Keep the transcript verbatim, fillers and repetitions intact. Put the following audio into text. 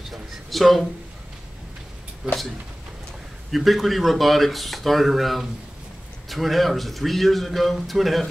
So, let's see. Ubiquity Robotics started around two and a half, or is it three years ago? Two and a half.